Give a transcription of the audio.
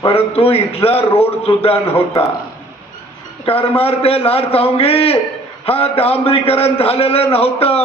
परंतु इथला रोड सुद्धा नव्हता. करमाड ते लाडसावंगी हा डांबरीकरण झालेलं नव्हतं.